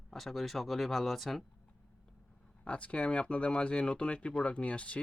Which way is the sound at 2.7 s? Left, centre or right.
Left.